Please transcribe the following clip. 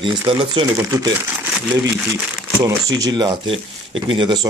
L'installazione con tutte le viti sono sigillate e quindi adesso.